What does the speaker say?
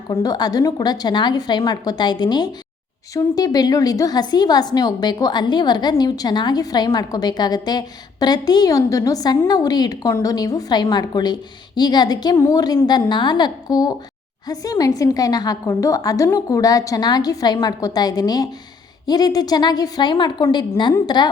ಹಾಕ್ಕೊಂಡು ಅದನ್ನು ಕೂಡ ಚೆನ್ನಾಗಿ ಫ್ರೈ ಮಾಡ್ಕೋತಾ ಇದ್ದೀನಿ. ಶುಂಠಿ ಬೆಳ್ಳುಳ್ಳಿದು ಹಸಿ ವಾಸನೆ ಹೋಗಬೇಕು, ಅಲ್ಲಿವರೆಗೆ ನೀವು ಚೆನ್ನಾಗಿ ಫ್ರೈ ಮಾಡ್ಕೋಬೇಕಾಗತ್ತೆ. ಪ್ರತಿಯೊಂದನ್ನು ಸಣ್ಣ ಉರಿ ಇಟ್ಕೊಂಡು ನೀವು ಫ್ರೈ ಮಾಡ್ಕೊಳ್ಳಿ. ಈಗ ಅದಕ್ಕೆ 3ರಿಂದ 4 ಹಸಿ ಮೆಣಸಿನ್ಕಾಯಿನ ಹಾಕ್ಕೊಂಡು ಅದನ್ನು ಕೂಡ ಚೆನ್ನಾಗಿ ಫ್ರೈ ಮಾಡ್ಕೋತಾ ಇದ್ದೀನಿ. ಈ ರೀತಿ ಚೆನ್ನಾಗಿ ಫ್ರೈ ಮಾಡ್ಕೊಂಡಿದ್ದ ನಂತರ.